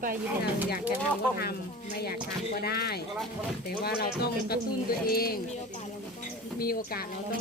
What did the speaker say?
เราอยากจะทำก็ทำไม่อยากทำก็ได้ แต่ว่าเราต้องกระตุ้นตัวเอง มีโอกาสเราต้อง